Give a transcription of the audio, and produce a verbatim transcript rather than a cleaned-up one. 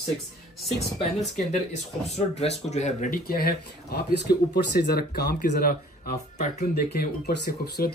Six six panels के अंदर इस खूबसूरत ड्रेस को जो है रेडी किया है। आप इसके ऊपर से जरा काम के जरा पैटर्न देखें, ऊपर से खूबसूरत।